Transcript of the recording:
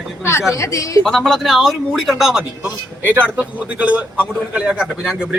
വിളിക്കാറുണ്ട്. അപ്പൊ നമ്മളതിനെ ആ ഒരു മൂടി കണ്ടാൽ മതി. ഇപ്പം ഏറ്റവും അടുത്ത സുഹൃത്തുക്കൾ അങ്ങോട്ടും ഇങ്ങോട്ടും കളിയാക്കാറുണ്ട്. ഇപ്പൊ ഞാൻ ഗബ്രി.